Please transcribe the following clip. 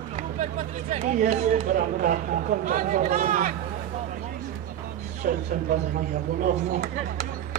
I jest bramka kontaktowa. Strzelcem Bazyli Jabłonowski.